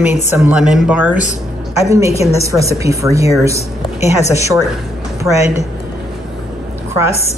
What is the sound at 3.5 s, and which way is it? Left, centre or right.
Speech, centre.